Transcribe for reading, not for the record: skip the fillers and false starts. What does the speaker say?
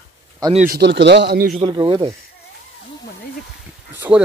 Они еще только, да? Они еще только в это. Сходят.